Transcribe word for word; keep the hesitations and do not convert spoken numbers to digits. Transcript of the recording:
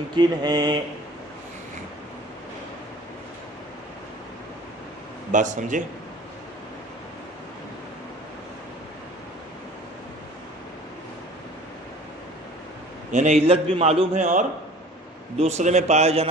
मुमकिन है। बात समझे? यानी इल्लत भी मालूम है और दूसरे में पाया जाना।